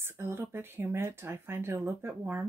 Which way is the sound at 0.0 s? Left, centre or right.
Right.